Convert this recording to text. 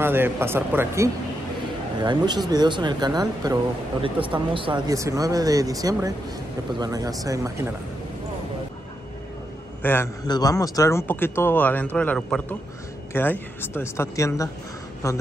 De pasar por aquí. Hay muchos videos en el canal, pero ahorita estamos a 19 de diciembre, que pues bueno, ya se imaginarán. Vean, les voy a mostrar un poquito adentro del aeropuerto que hay. Esta tienda donde